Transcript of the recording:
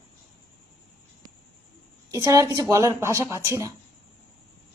এছাড়া আর কিছু বলার ভাষা পাচ্ছি না।